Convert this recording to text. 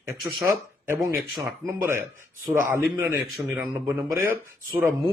107 এবং 108 নম্বর আয়াত, সূরা আল ইমরানের 199 নম্বর আয়াত, সূরা।